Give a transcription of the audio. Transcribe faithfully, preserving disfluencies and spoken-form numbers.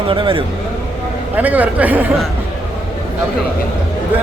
ഒന്നുകൂടെ വരും. അങ്ങനെയൊക്കെ വരട്ടെ. ഇത്.